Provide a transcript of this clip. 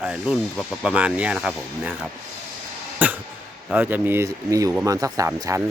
รุ่นประมาณนี้นะครับผมนะครับ เราจะมีอยู่ประมาณสัก3ชั้น